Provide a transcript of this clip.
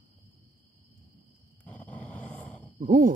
บ่ฮู้